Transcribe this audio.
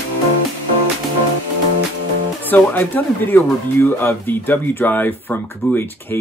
So I've done a video review of the W Drive from KabuHK